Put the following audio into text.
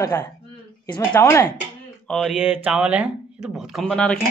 रखा है, इसमें चावल है और ये चावल है, ये तो बहुत कम बना रखे हैं।